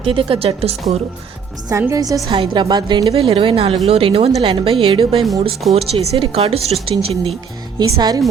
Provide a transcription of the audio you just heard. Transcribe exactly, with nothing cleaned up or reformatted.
అత్యధిక జట్టు score. Sun Risers Hyderabad రెండు వేల ఇరవై నాలుగులో రెండు వందల ఎనభై ఏడు బై మూడు స్కోర్ చేసి రికార్డు సృష్టించింది. ఈసారి.